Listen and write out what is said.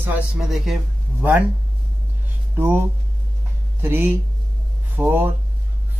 साथ इसमें देखें 1 2 3 4।